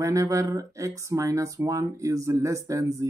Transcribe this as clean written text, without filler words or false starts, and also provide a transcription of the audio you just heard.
Whenever x minus 1 is less than 0.